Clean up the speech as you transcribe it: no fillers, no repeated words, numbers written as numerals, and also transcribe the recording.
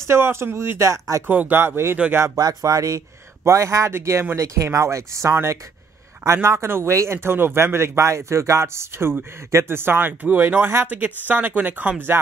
There are some movies that I could have got later, got Black Friday, but I had to get them when they came out, like Sonic. I'm not going to wait until November to buy it to get the Sonic Blu-ray. No, I have to get Sonic when it comes out.